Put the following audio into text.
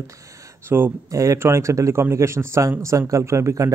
So Electronics and Telecommunications Sankalp can be conducted.